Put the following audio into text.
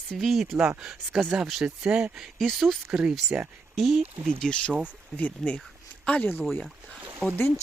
Світла. Сказавши це, Ісус скрився і відійшов від них. Алілуя! Один.